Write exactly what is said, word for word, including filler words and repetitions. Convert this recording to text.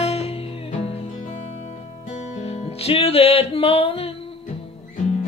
To that morning.